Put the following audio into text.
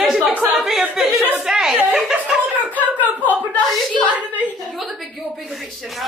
She's been calling me a bitch all day. Yeah, you just called her a Coco Pop and now you're trying to be. You're bigger bitch than her.